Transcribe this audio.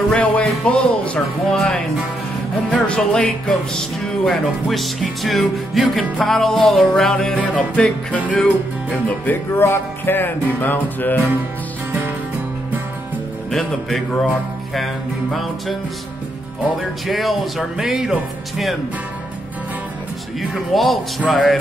Railway bulls are blind, and there's a lake of stew and of whiskey too. You can paddle all around it in a big canoe in the Big Rock Candy Mountains. And in the Big Rock Candy Mountains, all their jails are made of tin, so you can waltz right